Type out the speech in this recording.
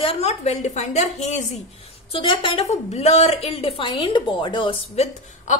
They are not well defined, they are hazy. So they are kind of a blur, ill-defined borders with a